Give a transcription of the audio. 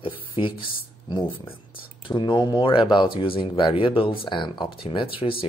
A fixed movement. To know more about using variables and Optimetris, you